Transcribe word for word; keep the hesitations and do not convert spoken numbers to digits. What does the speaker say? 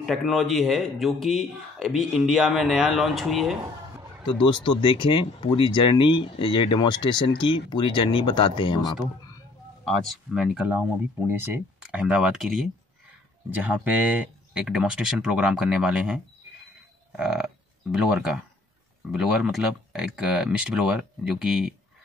Technology है जो कि अभी इंडिया में नया लॉन्च हुई है। तो दोस्तों देखें पूरी जर्नी, ये डेमोन्स्ट्रेशन की पूरी जर्नी बताते हैं हम दोस्तों। आज मैं निकल रहा हूँ अभी पुणे से अहमदाबाद के लिए, जहाँ पे एक डेमोन्स्ट्रेशन प्रोग्राम करने वाले हैं ब्लोअर का। ब्लोअर मतलब एक मिस्ट ब्लोअर जो कि।